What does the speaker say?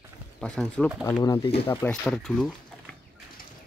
Pasang celup, lalu nanti kita plester dulu.